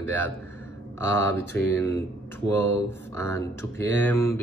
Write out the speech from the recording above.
That between 12 and 2 p.m.